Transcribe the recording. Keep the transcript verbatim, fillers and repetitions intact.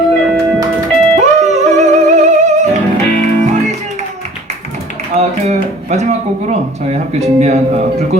소리 질러. 아, 그 마지막 곡으로 저희 함께 준비한 어, 불꽃.